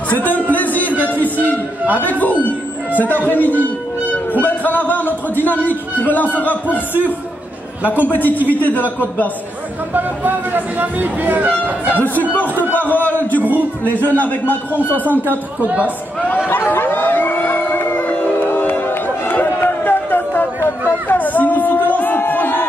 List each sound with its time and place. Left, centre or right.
0.1 s a sound: left
1.0 s music: left
2.0 s a man's voice: left
2.9 s music: left
3.3 s a man's voice: left
7.8 s speech: right
8.1 s a man's voice: left
9.9 s speech: right
12.8 s a man's voice: left
13.4 s speech: right
13.8 s a man's voice: left
15.6 s speech: right
16.4 s a sound: left
18.1 s music: left